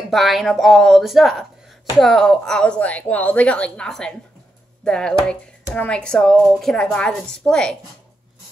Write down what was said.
Buying up all the stuff. So I was like, well, they got like nothing. That like, and I'm like, so can I buy the display?